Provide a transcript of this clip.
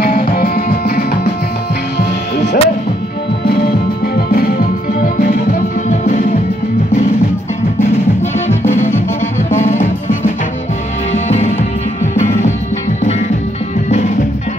Dice.